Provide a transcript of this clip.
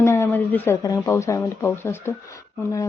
उन्हाळ्यामध्ये दिसतात, कारण पावसाळ्यामध्ये पाऊस असतो. उन्हाळ्या.